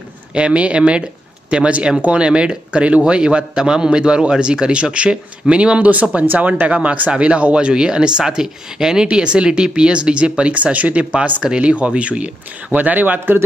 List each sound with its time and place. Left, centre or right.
0.3 s speech: right
5.8 s speech: right